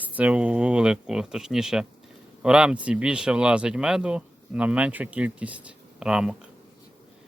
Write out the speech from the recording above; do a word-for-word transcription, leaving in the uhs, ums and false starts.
Це у вулику, точніше, в рамці більше влазить меду на меншу кількість рамок.